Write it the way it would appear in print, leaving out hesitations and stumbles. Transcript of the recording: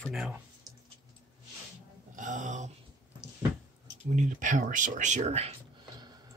For now. We need a power source here.